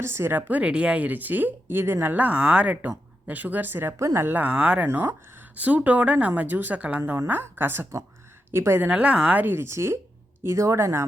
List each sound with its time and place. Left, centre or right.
0.0 s a woman's voice: right
3.9 s a woman's voice: right
8.8 s speech: centre
9.4 s speech: right